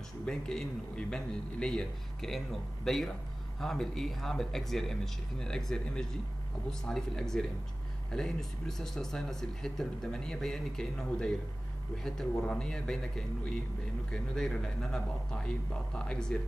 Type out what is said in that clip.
ويبان كأنه يبان ليا كأنه دايرة. هعمل إيه؟ هعمل axial image. شايفين ال axial image دي؟ أبص عليه في ال axial image هلاقي ان ال superior sagittal sinus الحتة القدامانيه باينة كأنه دايرة، والحتة الورانيه باينة كأنه إيه؟ باينة كأنه دايرة، لأن أنا بقطع إيه؟ بقطع axial.